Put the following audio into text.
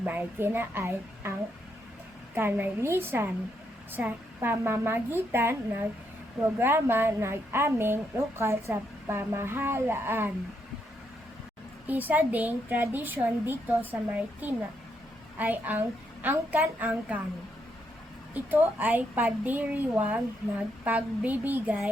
Marikina ay ang kanalisan sa pamamagitan ng programa ng aming lokal sa pamahalaan. Isa ding tradisyon dito sa Marikina ay ang Angkan-Angkan. Ito ay pagdiriwang ng pagbibigay.